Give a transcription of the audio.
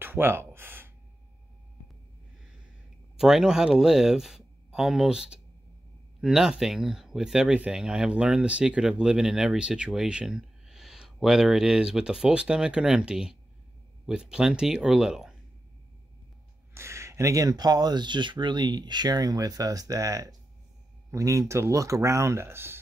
12. For I know how to live almost nothing with everything. I have learned the secret of living in every situation, whether it is with the full stomach or empty, with plenty or little. And again, Paul is just really sharing with us that we need to look around us.